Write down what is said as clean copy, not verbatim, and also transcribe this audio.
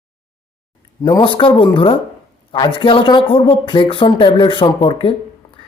নমস্কার বন্ধুরা, আজকে আলোচনা করব ফ্লেক্সন ট্যাবলেট সম্পর্কে।